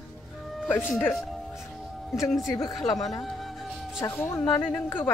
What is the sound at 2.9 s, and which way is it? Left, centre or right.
Speech, left.